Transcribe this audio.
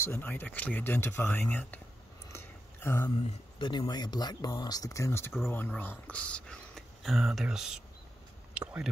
And actually identifying it. But anyway, a black moss that tends to grow on rocks. There's quite a